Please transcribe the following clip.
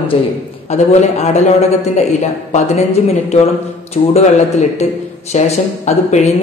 ചെയ്യും. അതുപോലെ ആടലോടകത്തിന്റെ ഇല 15 മിനിറ്റോളം ചൂടുവെള്ളത്തിലിട്ട് ശേഷം അത് പിഴിഞ്ഞ.